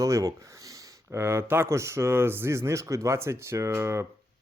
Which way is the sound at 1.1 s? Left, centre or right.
Right.